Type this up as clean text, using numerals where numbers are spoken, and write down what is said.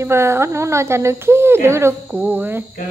Mà nó cho nó khi đứa được của.